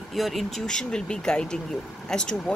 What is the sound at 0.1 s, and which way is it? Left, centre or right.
Speech, centre.